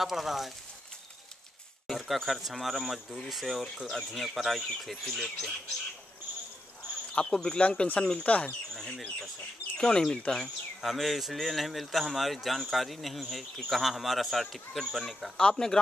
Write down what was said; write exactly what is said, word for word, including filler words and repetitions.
पड़ रहा है। घर का खर्च हमारा मजदूरी से और अधिया पराई की खेती लेते हैं। आपको विकलांग पेंशन मिलता है? नहीं मिलता सर। क्यों नहीं मिलता है? हमें इसलिए नहीं मिलता, हमारी जानकारी नहीं है कि कहाँ हमारा सर्टिफिकेट बनेगा। आपने।